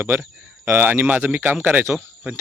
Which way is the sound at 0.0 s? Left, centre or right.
Right.